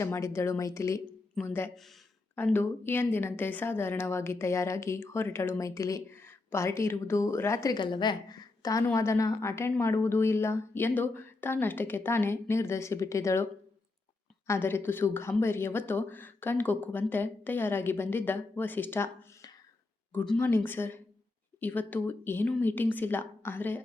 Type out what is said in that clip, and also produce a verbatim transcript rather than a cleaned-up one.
ಮಾಡಿದ್ದಳು ಮೈಥಿಲಿ ಮುಂದೆ. ಅಂದು ಎಂದಿನಂತೆ ಸಾಧಾರಣವಾಗಿ ತಯಾರಾಗಿ ಹೊರಟಳು ಮೈಥಿಲಿ. ಪಾರ್ಟಿ ಇರುವುದು ರಾತ್ರಿಗಲ್ಲವೇ, ತಾನು ಅದನ್ನು ಅಟೆಂಡ್ ಮಾಡುವುದೂ ಇಲ್ಲ ಎಂದು ತನ್ನಷ್ಟಕ್ಕೆ ತಾನೇ ನಿರ್ಧರಿಸಿಬಿಟ್ಟಿದ್ದಳು. ಆದರೆ ತುಸು ಗಾಂಭೀರ್ಯವತ್ತೋ ಕಣ್ಕೊಕ್ಕುವಂತೆ ತಯಾರಾಗಿ ಬಂದಿದ್ದ ವಸಿಷ್ಠ. Good morning sir, ಇವತ್ತು ಏನೂ ಮೀಟಿಂಗ್ಸ್ ಇಲ್ಲ, ಆದರೆ.